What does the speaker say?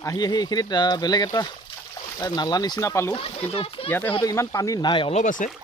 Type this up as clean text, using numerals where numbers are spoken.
আহি আহি এইখিনিত বেলেগ এটা নালা নিচিনা পালোঁ, কিন্তু ইয়াতে হয়তো ইমান পানী নাই, অলপ আছে।